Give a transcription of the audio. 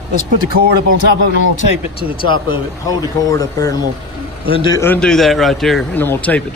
Let's put the cord up on top of it and I'm going to tape it to the top of it. Hold the cord up there and I'm going to undo that right there, and I'm going to tape it.